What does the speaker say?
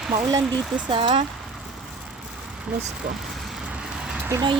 Maulan dito sa Moscow. Pinoy.